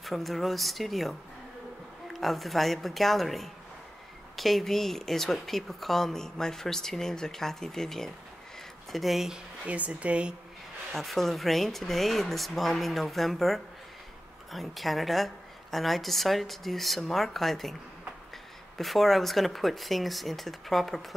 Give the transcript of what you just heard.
From the Rose Studio of the Valuable Gallery. KV is what people call me. My first two names are Kathy Vivian. Today is a day full of rain today in this balmy November in Canada, and I decided to do some archiving. Before I was going to put things into the proper